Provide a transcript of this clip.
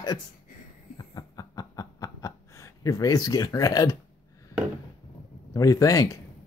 Your face is getting red. What do you think?